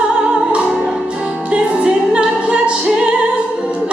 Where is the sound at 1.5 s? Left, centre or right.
Right.